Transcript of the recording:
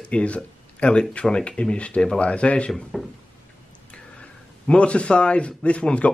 Is electronic image stabilization. Motor size, this one's got